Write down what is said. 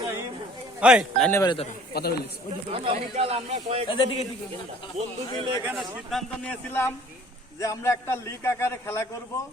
লাইনে বাইরে তোরা কথা বলিস। আগামীকাল আমরা কয়েক বন্ধু মিলে এখানে সিদ্ধান্ত নিয়েছিলাম যে আমরা একটা লিগ আকারে খেলা করব।